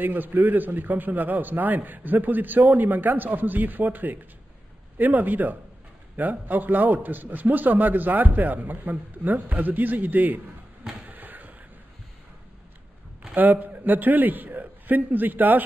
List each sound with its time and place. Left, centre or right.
0.0 s a man's voice: right
11.1 s a sound: right
13.3 s a man's voice: right